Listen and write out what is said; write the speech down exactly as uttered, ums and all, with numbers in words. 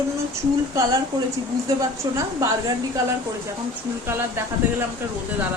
জন্য চুল কালার করেছি, বুঝতে পারছো না, বার্গান্ডি কালার করেছি। এখন চুল কালার দেখাতে গেলে আমাকে রোদে দাঁড়াতে।